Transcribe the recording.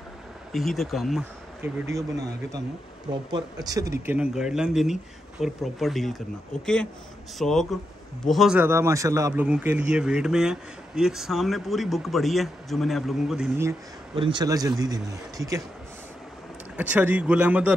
यही तो काम कि वीडियो बना के ਤੁਹਾਨੂੰ प्रॉपर अच्छे तरीके ਨਾਲ गाइडलाइन देनी और प्रॉपर डील करना। ओके, स्टॉक बहुत ज़्यादा माशाल्लाह आप लोगों के लिए वेट में है। एक सामने पूरी बुक पड़ी है जो मैंने आप लोगों को देनी है और इंशाल्लाह जल्दी देनी है, ठीक है। अच्छा जी, गुल अहमद।